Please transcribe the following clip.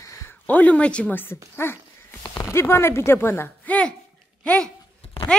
Oğlum acımasın. Heh. Bir de bana, bir de bana. He. He. He.